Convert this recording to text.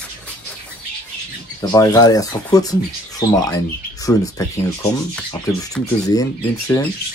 Da war gerade erst vor kurzem schon mal ein schönes Päckchen gekommen. Habt ihr bestimmt gesehen, den Film.